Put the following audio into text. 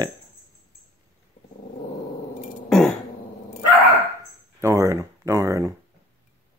Don't hurt him. Don't hurt him.